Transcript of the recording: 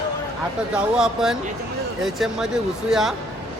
आता जाऊ आपण HM मध्ये घुसूया.